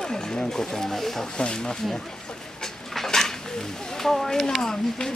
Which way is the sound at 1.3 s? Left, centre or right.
Left.